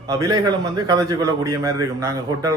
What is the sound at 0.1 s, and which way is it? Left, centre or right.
A man's voice, centre.